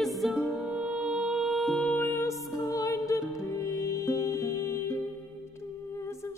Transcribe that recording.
Desires kind pities.